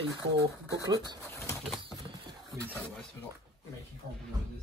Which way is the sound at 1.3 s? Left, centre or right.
Centre.